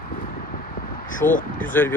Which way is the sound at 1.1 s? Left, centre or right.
Left.